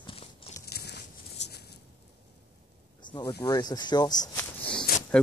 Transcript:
It's not the greatest of shots.